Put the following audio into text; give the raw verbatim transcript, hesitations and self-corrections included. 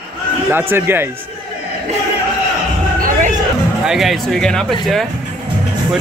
That's it, guys. Alright guys, so you get a picture.